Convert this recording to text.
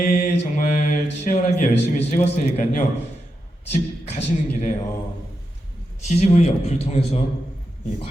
정말 치열하게 열심히 찍었으니까요. 집 가시는 길에 CGV 어플 통해서 이